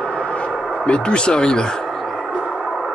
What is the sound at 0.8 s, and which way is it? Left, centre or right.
Speech, left.